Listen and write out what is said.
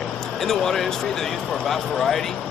In the water industry, they're used for a vast variety.